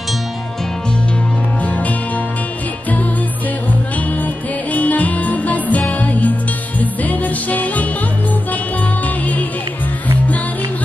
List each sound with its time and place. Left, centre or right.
1.6 s music: left
4.7 s music: left